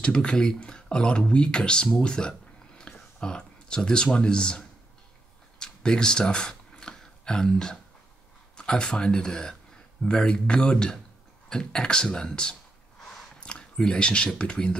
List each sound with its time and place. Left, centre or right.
0.0 s speech: centre
5.6 s a sound: centre
8.5 s speech: centre